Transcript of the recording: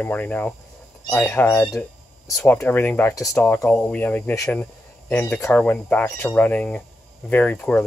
Morning now. I had swapped everything back to stock, all OEM ignition, and the car went back to running very poorly.